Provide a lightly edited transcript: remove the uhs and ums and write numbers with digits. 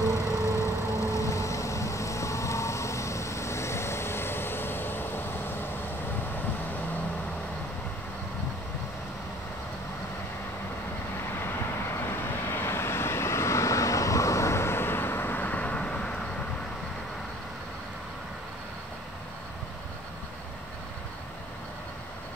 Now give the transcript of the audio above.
(no speech)